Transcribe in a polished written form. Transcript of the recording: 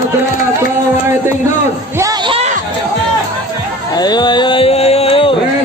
Segera ke waiting zone. Ya, ya. Ayo, ayo, ayo, ayo, ayo.